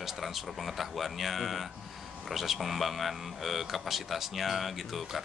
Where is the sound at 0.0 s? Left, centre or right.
Centre.